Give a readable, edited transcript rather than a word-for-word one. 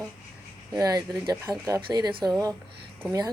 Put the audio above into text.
이 아이들은 이제 반값 세일해서 구매한.